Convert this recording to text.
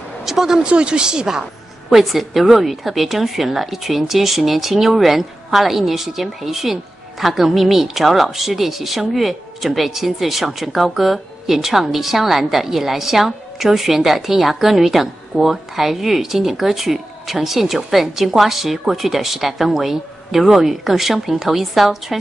就帮他们做一出戏吧。为此，刘若瑀特别征选了一群金石年轻优人，花了1年时间培训。他更秘密找老师练习声乐，准备亲自上阵高歌，演唱李香兰的《夜来香》、周璇的《天涯歌女》等国台日经典歌曲，呈现9份金瓜石过去的时代氛围。刘若瑀更生平头一遭穿。